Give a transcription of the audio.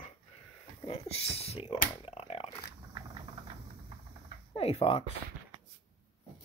Let's see what I got out here. Hey, Fox.